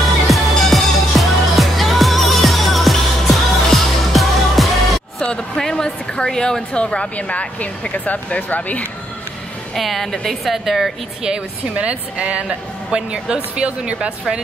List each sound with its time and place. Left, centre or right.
0.3 s music: centre
5.6 s a woman's voice: centre; by 8.8 s left
9.8 s a woman's voice: centre
11.2 s a woman's voice: right